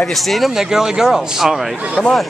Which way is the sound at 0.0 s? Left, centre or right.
Centre.